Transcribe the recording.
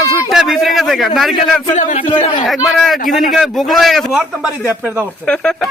সুটটা ভিতরে গেছে নারকেলের একবারে কি জানি বোকলা হয়ে গেছে। বাড়ি দেব।